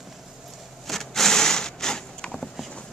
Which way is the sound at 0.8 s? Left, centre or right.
Centre.